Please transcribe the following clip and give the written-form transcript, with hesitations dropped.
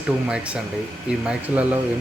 2 mics అండి. ఈ మైక్స్లలో.